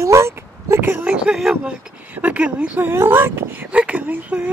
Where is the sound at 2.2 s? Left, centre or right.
Right.